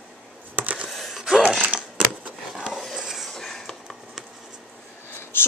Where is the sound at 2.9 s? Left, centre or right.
Centre.